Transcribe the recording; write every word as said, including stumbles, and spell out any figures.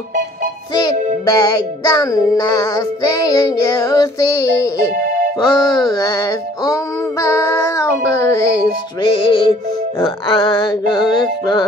Sit back down now, stay in your seat. For us on by Street, I go.